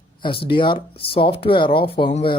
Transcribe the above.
SDR സോഫ്റ്റ്വെയറോ ഫേംവെയറോ.